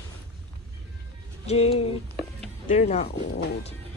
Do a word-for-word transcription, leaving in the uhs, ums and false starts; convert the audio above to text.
Dude, they're not old.